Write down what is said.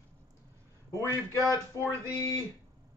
We've got for the